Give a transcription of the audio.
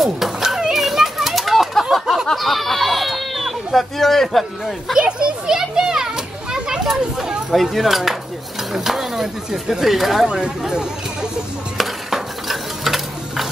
La tiró él, la tiró él. 17 a 14. 21 a 97. 21 a 97. Sí, hagamos 97.